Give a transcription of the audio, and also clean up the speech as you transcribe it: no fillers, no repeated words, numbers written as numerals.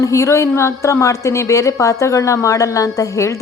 Heroine ಮಾತ್ರ ಮಾಡ್ತೀನಿ, ಬೇರೆ ಪಾತ್ರಗಳನ್ನ ಮಾಡಲ್ಲ ಅಂತ.